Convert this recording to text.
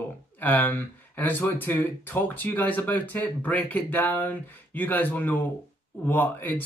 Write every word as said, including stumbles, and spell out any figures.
Um, and I just wanted to talk to you guys about it, break it down. You guys will know what it's